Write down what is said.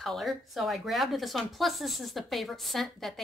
Color. So I grabbed this one. Plus this is the favorite scent that they